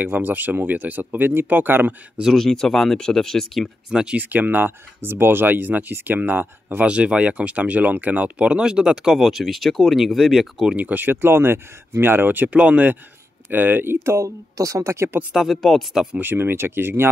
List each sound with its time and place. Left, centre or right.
0.0 s speech: right
2.3 s speech: centre
3.9 s speech: centre
4.2 s speech: right
6.9 s speech: centre
10.8 s speech: right
15.5 s speech: centre
16.2 s speech: right